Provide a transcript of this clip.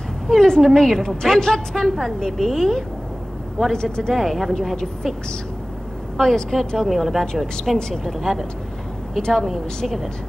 You listen to me, you little bitch. Temper, temper, Libby. What is it today? Haven't you had your fix? Oh, yes, Kurt told me all about your expensive little habit. He told me he was sick of it.